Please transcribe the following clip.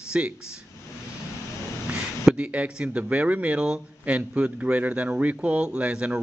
6. Put the X in the very middle and put greater than or equal, less than or